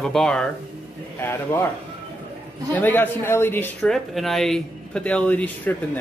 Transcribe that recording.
A bar at a bar. And they got some LED strip, and I put the LED strip in there.